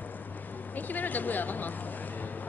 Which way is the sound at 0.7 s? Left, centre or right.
Left.